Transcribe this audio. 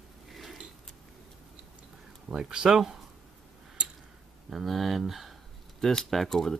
Like so. And then this back over the